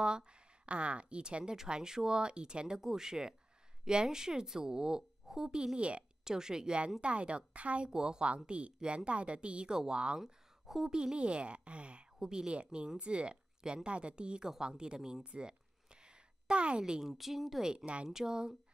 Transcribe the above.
啊，以前的传说，以前的故事，元世祖忽必烈就是元代的开国皇帝，元代的第一个王忽必烈。哎，忽必烈名字，元代的第一个皇帝的名字，带领军队南征。